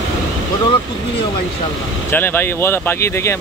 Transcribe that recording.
बदौलत कुछ भी नहीं होगा इंशाल्लाह। चलें भाई, वो बाकी देखें।